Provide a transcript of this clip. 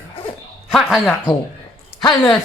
Hak anakku. Hanya.